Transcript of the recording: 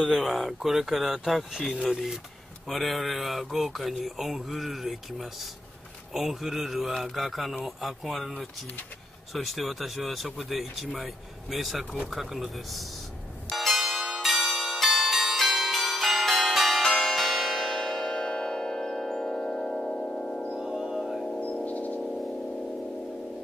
ではこれからタクシーに乗り、我々は豪華にオンフルールへ行きます。オンフルールは画家の憧れの地。そして私はそこで一枚名作を描くのです。